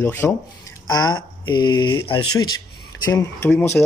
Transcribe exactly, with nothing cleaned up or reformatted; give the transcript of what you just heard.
A, eh, al switch. ¿Sí? Tuvimos el